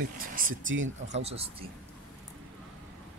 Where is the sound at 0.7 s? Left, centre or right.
Right.